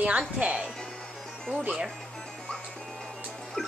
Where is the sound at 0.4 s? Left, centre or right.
Right.